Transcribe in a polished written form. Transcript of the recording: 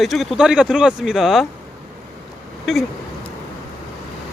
이쪽에 도다리가 들어갔습니다. 여기.